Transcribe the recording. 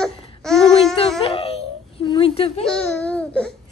Muito bem, muito bem.